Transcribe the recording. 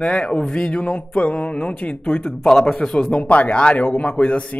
Né? O vídeo não tinha intuito de falar para as pessoas não pagarem ou alguma coisa assim.